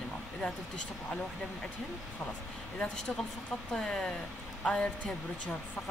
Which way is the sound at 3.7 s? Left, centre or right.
Centre.